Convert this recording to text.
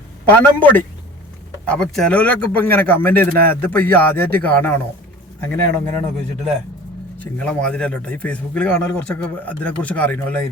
പനമ്പൊടി. അപ്പോൾ ചിലവരൊക്കെ ഇപ്പം ഇങ്ങനെ കമൻറ്റ് ചെയ്തിട്ടാ, ഇതിപ്പോൾ ഈ ആദ്യമായിട്ട് കാണാണോ, അങ്ങനെയാണോ അങ്ങനെയാണോ ചോദിച്ചിട്ടല്ലേ. നിങ്ങളെ മാതിരിയല്ല കേട്ടോ. ഈ ഫേസ്ബുക്കിൽ കാണാൻ കുറച്ചൊക്കെ അതിനെക്കുറിച്ചൊക്കെ അറിയണമല്ലോ.